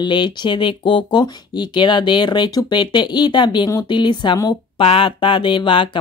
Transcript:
Leche de coco y queda de rechupete. Y también utilizamos pata de vaca.